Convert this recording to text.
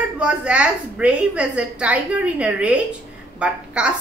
Was as brave as a tiger in a rage, but